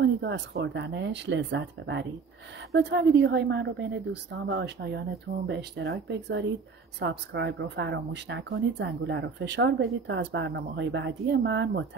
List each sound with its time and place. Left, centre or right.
0.0 s speech: right